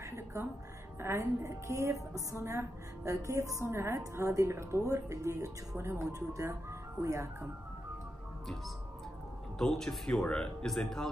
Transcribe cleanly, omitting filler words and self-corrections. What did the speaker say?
لكم عن كيف صنعت هذه العطور اللي تشوفونها موجودة وياكم. Yes. Dolce Fiore is the Italian.